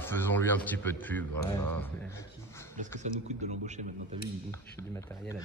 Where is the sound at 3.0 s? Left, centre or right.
Centre.